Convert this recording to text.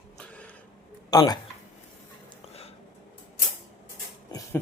வாங்க.